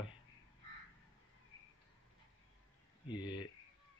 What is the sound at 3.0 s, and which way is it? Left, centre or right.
Speech, centre.